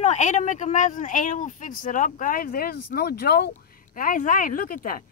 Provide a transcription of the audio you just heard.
Ada make a mess and Ada will fix it up, guys. There's no joke. Guys, I look at that.